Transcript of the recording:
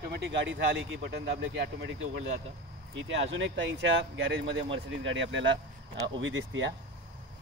Automatic गाडी इथं आली की बटन दाबले की ऑटोमॅटिक ते उघडलं जातं. इथे अजून एक ताईंच्या गॅरेजमध्ये मर्सिडीज गाडी आपल्याला उभी दिसते.